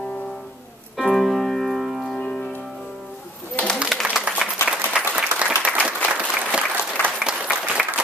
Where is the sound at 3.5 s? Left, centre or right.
Centre.